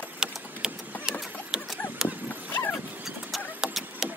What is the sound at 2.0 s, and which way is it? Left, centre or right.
Dog, left.